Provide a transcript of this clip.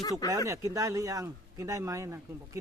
สุกแล้วเนี่ยกินได้หรือยัง กินได้ไหมนะ คุณบอกกิน